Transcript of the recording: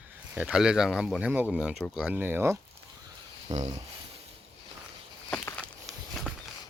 예, 달래장 한번 해 먹으면 좋을 것 같네요.